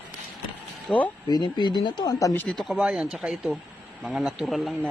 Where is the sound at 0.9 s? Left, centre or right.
Left.